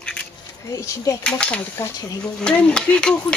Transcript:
İçinde ekmek kaldı kaç kere. Ben bir koku.